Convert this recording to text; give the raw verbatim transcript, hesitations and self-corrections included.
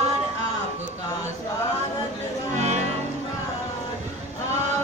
आपका स्वागत बारंबार।